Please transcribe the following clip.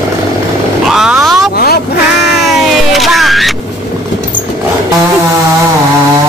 1, 2, 3.